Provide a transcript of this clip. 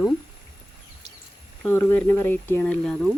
Flower വരുന്ന വെറൈറ്റിയാണ് എല്ലാതും.